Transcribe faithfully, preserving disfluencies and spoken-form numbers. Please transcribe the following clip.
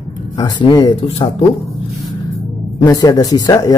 Hasilnya yaitu satu, masih ada sisa ya.